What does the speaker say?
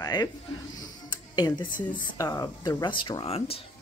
And this is the restaurant.